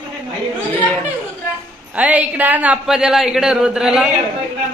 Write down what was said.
अय, इकडे आण आप्पा त्याला, इकडे रुद्रला.